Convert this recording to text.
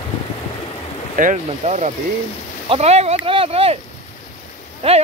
El mentado rapidín. ¡Otra vez, otra vez, otra vez! ¡Ey!